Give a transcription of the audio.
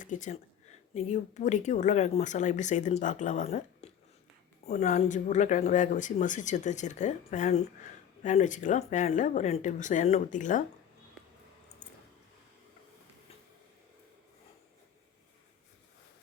Kitchen. இன்றைக்கி பூரிக்கு உருளைக்கிழங்கு மசாலா எப்படி செய்யுதுன்னு பார்க்கலாம் வாங்க. ஒரு 5 உருளைக்கிழங்கு வேக வச்சு மசிச்சு எடுத்து வச்சுருக்கேன். பேன் வச்சுக்கலாம். பேனில் ஒரு 2 டேபிள் ஸ்பூன் எண்ணெய் ஊற்றிக்கலாம்.